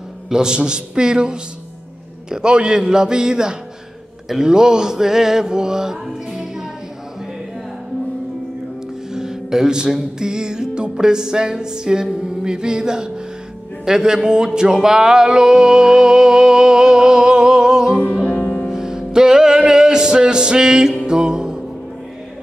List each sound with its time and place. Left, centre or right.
0.3 s music: centre
9.1 s music: centre